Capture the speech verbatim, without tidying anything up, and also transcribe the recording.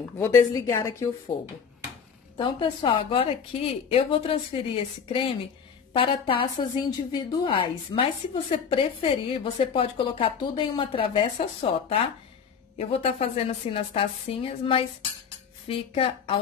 Vou desligar aqui o fogo. Então, pessoal, agora aqui eu vou transferir esse creme para taças individuais. Mas se você preferir, você pode colocar tudo em uma travessa só, tá? Eu vou tá fazendo assim nas tacinhas, mas fica ao